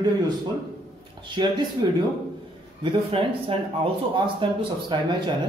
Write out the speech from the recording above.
Video useful, share this video with your friends and also ask them to subscribe my channel.